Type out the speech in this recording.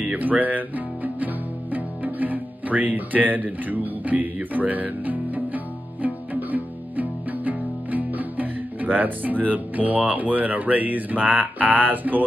Your friend, pretending to be your friend. That's the point when I raise my eyes, 'cause